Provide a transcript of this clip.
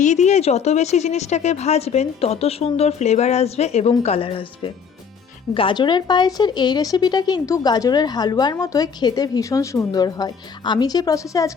ঘি দিয়ে যত বেশি জিনিসটাকে ভাজবেন তত সুন্দর ফ্লেভার আসবে এবং কালার আসবে। গাজরের পায়েসের এই রেসিপিটা কিন্তু গাজরের হালুয়ার মতোই খেতে ভীষণ সুন্দর হয়। আমি যে প্রসেসে আজকে